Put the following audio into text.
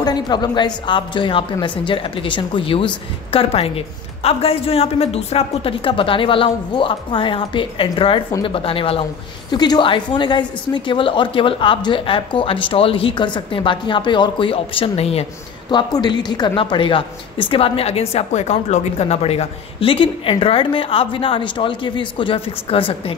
Any problem guys आप जो यहाँ पे मैसेंजर एप्लीकेशन को यूज़ कर पाएंगे। अब गाइस जो यहाँ पे मैं दूसरा आपको तरीका बताने वाला हूँ वो आपको यहाँ पे एंड्रॉयड फ़ोन में बताने वाला हूँ, क्योंकि जो आईफोन है गाइस इसमें केवल और केवल आप जो है ऐप को अनइंस्टॉल ही कर सकते हैं, बाकी यहाँ पे और कोई ऑप्शन नहीं है, तो आपको डिलीट ही करना पड़ेगा। इसके बाद में अगेन से आपको अकाउंट लॉगिन करना पड़ेगा। लेकिन एंड्रॉयड में आप बिना अनइंस्टॉल किए भी इसको जो है फिक्स कर सकते हैं।